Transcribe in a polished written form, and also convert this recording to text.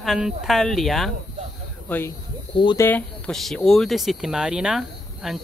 안탈리아의 고대 도시 Old City 마리나.